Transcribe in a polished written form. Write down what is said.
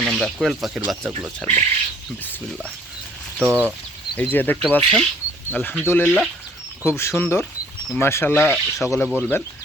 আমরা কোয়েল পাখির বাচ্চাগুলো ছাড়বো। বিসমিল্লাহ। তো এই যে দেখতে পাচ্ছেন, আলহামদুলিল্লাহ খুব সুন্দর, মাশাআল্লাহ সকলে বলবেন।